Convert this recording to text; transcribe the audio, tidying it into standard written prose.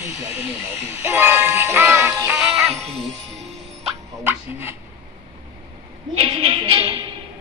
听起来都没有毛病，但是缺点就是平平无奇，毫无新意。你也这么觉得？